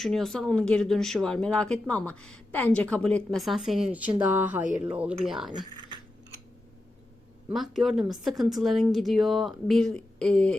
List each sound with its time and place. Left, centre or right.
0.0 s speech: centre
7.5 s speech: centre